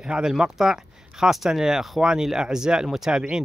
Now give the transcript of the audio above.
هذا المقطع، خاصة إخواني الأعزاء المتابعين.